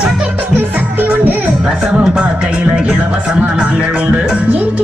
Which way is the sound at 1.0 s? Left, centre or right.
Right.